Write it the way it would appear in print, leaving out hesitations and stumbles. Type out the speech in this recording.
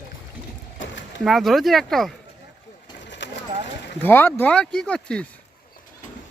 মাছ ধরেছিস একটা? ধর ধর, কি করছিস?